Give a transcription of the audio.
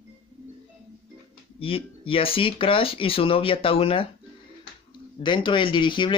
Y así Crash y su novia Tawna dentro del dirigible.